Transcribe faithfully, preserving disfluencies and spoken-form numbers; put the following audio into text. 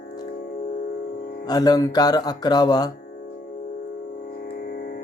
अलंकार अकरावा.